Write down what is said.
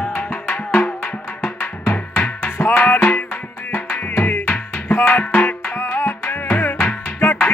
ساری زندگی کھاتے کھاتے ککھ۔